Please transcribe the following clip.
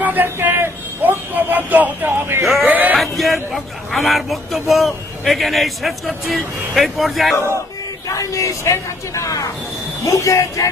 আমাদেরকে ঐক্যবদ্ধ হতে হবে। আজকের আমার বক্তব্য এখানেই শেষ করছি। এই পর্যায়ে শেখ হাসিনা মুখে।